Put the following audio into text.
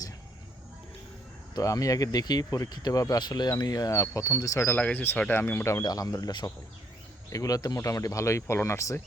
তো আমি আগে দেখি পরীক্ষিতভাবে আসলে আমি প্রথম যে 6টা লাগাইছি 6টা আমি মোটামুটি আলহামদুলিল্লাহ সফল। এগুলোতে মোটামুটি ভালোই ফলন আসছে।